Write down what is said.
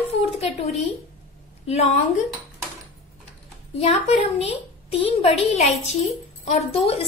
1/4 कटोरी लौंग। यहाँ पर हमने 3 बड़ी इलायची और 2।